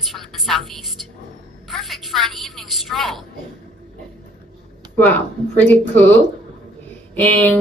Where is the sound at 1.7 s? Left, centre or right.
Centre.